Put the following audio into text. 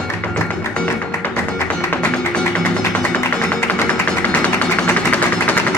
(no speech)